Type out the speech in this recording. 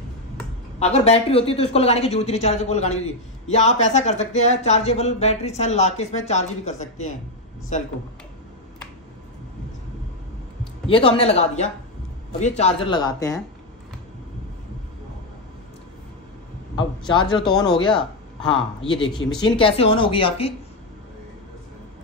अगर बैटरी होती है तो इसको लगाने की जरूरत ही नहीं, चार्जर को लगाने की। या आप ऐसा कर सकते हैं, chargeable battery cell ला के इसमें चार्ज भी कर सकते हैं सेल को। ये तो हमने लगा दिया, अब ये चार्जर लगाते हैं। अब चार्जर तो ऑन हो गया। हाँ, ये देखिए मशीन कैसे ऑन होगी आपकी।